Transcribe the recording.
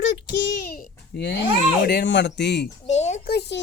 ಏನು ನೋಡಿ ಏನು ಮಾಡ್ತಿ? ಬೇಕು.